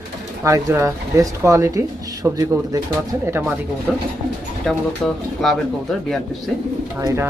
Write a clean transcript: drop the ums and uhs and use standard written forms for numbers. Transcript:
আরেক জোড়া best quality সবজি কবুতর দেখতে পাচ্ছেন, এটা মাদি কবুতর, এটা মূলত ক্লাবের কবুতর বিআরপিএফসি। আর এটা